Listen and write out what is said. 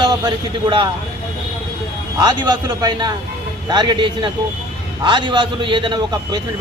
పరిస్థితి కూడా ఆదివాసుల పైన టార్గెట్ చేసినకు ఆదివాసులు ఏదైనా ఒక ప్లేస్మెంట్.